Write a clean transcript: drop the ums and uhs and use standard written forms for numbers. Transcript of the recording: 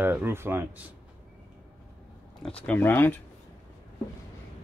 Roof lights. Let's come round.